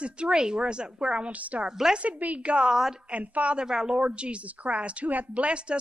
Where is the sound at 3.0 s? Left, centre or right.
Right.